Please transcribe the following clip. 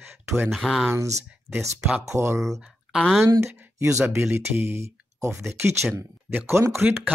to enhance the sparkle and usability of the kitchen. The concrete.